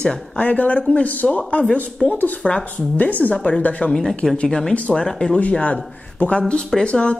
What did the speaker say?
Aí a galera começou a ver os pontos fracos desses aparelhos da Xiaomi, né, que antigamente só era elogiado. Por causa dos preços, ela